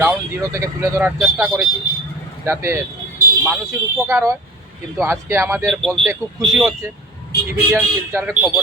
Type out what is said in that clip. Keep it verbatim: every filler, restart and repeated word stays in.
Ground zero থেকে তুলে ধরার চেষ্টা করেছি, যাতে মানুষের উপকার হয়। কিন্তু আজকে আমাদের বলতে খুব খুশি হচ্ছে, টিভি টেন শিলচরের খবর।